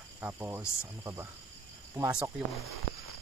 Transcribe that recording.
Tapos, ano pa ba? Pumasok yung